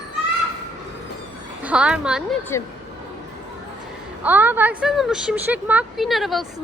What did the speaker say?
Bağırma anneciğim. Aa, baksana bu Şimşek McQueen arabası.